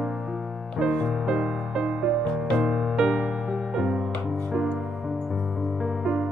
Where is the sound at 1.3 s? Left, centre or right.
Right.